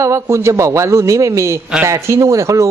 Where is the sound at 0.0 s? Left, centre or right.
Right.